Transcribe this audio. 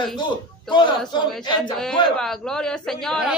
Jesús, todas son hechas nuevas. Gloria al Señor.